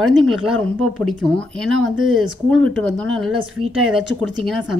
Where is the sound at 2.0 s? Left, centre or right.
Centre.